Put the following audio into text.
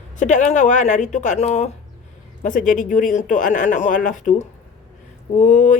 Sedap kan kawan, hari tu Kak Noh masa jadi juri untuk anak-anak mualaf tu. Oh,